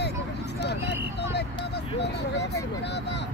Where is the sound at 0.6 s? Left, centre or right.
Left.